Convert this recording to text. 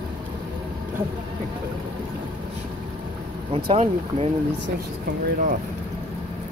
I'm telling you, Commander, these things just come right off.